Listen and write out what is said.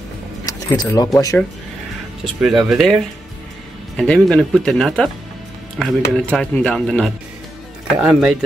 I think it's a lockwasher. Just put it over there, and then we're going to put the nut up, and we're going to tighten down the nut. Okay, I made